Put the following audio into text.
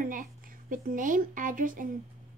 With name, address, and